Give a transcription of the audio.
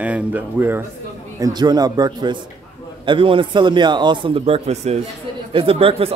And we're enjoying our breakfast. Everyone is telling me how awesome the breakfast is. Is the breakfast